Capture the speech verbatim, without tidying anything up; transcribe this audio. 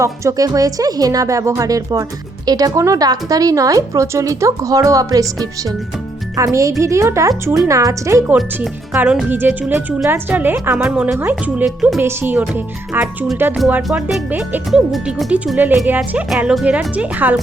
চকচকে হয়েছে হেনা ব্যবহারের পর। এটা কোনো ডাক্তারি নয়, প্রচলিত ঘরোয়া প্রেসক্রিপশন। আমি এই ভিডিওটা চুল না আঁচড়েই করছি, কারণ ভিজে চুলে চুল আঁচড়ালে আমার মনে হয় চুল একটু বেশিই ওঠে। আর চুলটা ধোয়ার পর দেখবে একটু গুটি গুটি চুলে লেগে আছে অ্যালোভেরার যে হালকা।